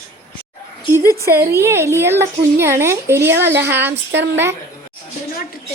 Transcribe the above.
ഇത് ചെറിയ എലികളുടെ കുഞ്ഞാണ്. എലികളല്ല, ഹാംസ്റ്ററിന്റെ.